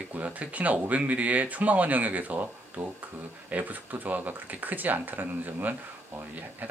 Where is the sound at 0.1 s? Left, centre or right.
Right.